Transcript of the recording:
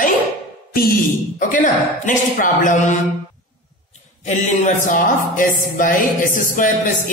T. ఓకేనా? Next problem, L inverse of S by S square plus.